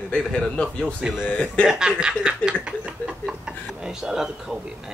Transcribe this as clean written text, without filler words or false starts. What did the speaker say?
They done had enough of your silly ass. Man, shout out to Kobe, man.